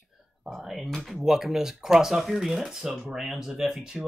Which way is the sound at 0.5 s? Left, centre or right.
Centre.